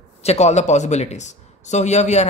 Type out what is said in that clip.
Check all the possibilities. So here we are.